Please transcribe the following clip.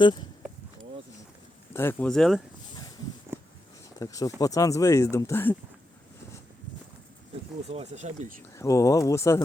Так як возили. Так що пацан з виїздом. Так? Тут вуса ще більше. Ого, вуса.